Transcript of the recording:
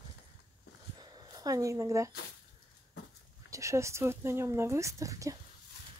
Они иногда путешествуют на нем на выставке.